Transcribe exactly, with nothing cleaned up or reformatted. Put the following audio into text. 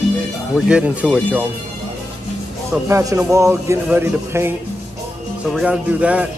We're getting to it, y'all. So patching the wall, getting ready to paint. So we gotta do that.